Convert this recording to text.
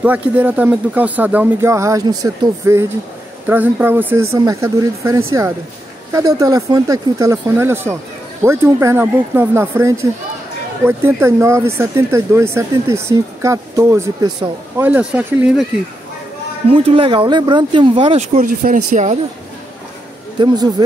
Tô aqui diretamente do Calçadão Miguel Arraes, no setor verde, trazendo para vocês essa mercadoria diferenciada. Cadê o telefone? Tá aqui o telefone, olha só. 81 Pernambuco, 9 na frente, 89 72 75 14, pessoal. Olha só que lindo aqui. Muito legal. Lembrando, temos várias cores diferenciadas. Temos o verde.